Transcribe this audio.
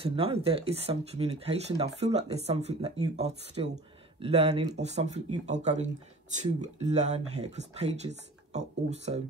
To know there is some communication. I feel like there's something that you are still learning or something you are going to learn here, because pages are also